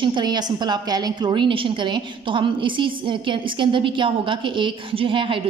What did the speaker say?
करें या सिंपल आप कह लें क्लोरीनेशन करें, तो हम इसके अंदर भी क्या होगा कि एक जो है